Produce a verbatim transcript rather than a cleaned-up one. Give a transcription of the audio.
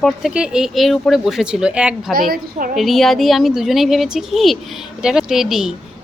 পর থেকে এই এর উপরে বসেছিল একভাবে। রিয়া দিয়ে আমি দুজনেই ভেবেছি কি এটা একটা টেডি।